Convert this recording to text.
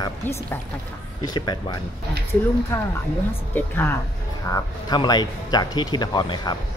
28 ค่ะ 28 วัน ชื่อลุงค่ะ อายุ 57 ค่ะ ครับทำอะไรจากที่ธีรพรไหมครับ